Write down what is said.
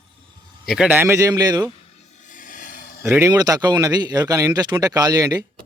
ఎక్కడ డ్యామేజ్ ఏం లేదు. రీడింగ్ కూడా తక్కువ ఉన్నది. ఎవరికైనా ఇంట్రెస్ట్ ఉంటే కాల్ చేయండి.